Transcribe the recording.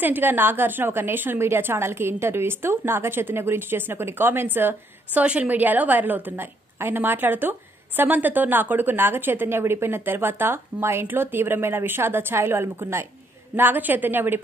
Recent గా నాగార్జున ఒక national media channel కి ఇంటర్వ్యూ ఇస్తూ నాగ చైతన్య గురించి చేసిన కొన్ని కామెంట్స్ సోషల్ మీడియాలో వైరల్ అవుతున్నాయి. ఆయన మాట్లాడుతూ, సమంతతో నా కొడుకు నాగ చైతన్య విడిపోయిన తర్వాత మా ఇంట్లో తీవ్రమైన విషాద ఛాయలు అలుముకున్నాయి. నాగ చైతన్య.